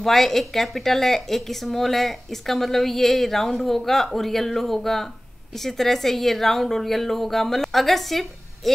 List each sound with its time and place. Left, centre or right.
0.0 s a woman's voice: centre